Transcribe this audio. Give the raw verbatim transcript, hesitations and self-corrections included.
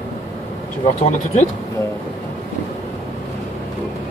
Tu veux retourner tout de suite? Non.